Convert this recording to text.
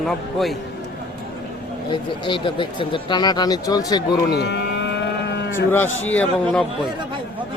90। এই যে এইটা দেখছেন যে টানাটানি চলছে গরু নিয়ে, 84 এবং 90।